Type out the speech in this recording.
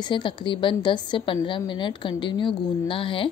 इसे तकरीबन 10 से 15 मिनट कंटिन्यू गूंदना है।